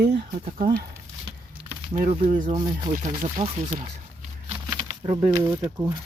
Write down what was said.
Отака. Ми робили з вами, ой, так запахло зразу. Робили отаку.